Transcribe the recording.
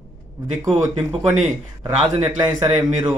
దిక్కు తింపుకొని రాజుని ఎట్లయినా సరే మీరు.